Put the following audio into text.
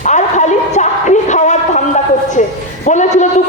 আর খালি চাকরি খাওয়ার ধান্দা করছে। বলেছিল 2।